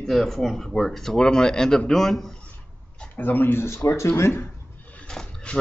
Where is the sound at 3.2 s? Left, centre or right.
Left.